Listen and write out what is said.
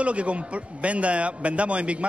Lo que vendamos en Big Mac.